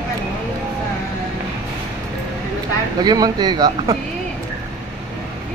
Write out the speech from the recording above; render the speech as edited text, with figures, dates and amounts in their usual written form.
Ano, yung sa... Lagyan mantika. Hindi.